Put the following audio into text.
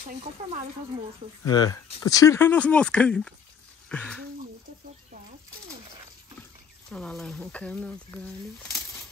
Tá inconformada com as moscas. É, tô tirando as moscas ainda. Bonita essa pata. Olha lá, ela arrancando os galhos.